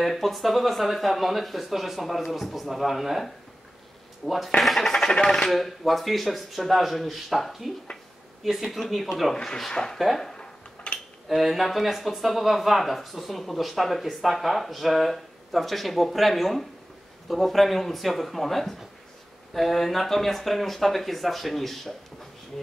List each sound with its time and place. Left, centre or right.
0.0 s speech: centre
4.6 s speech: centre
5.5 s speech: centre
9.3 s speech: centre
10.3 s dishes: left
11.2 s speech: centre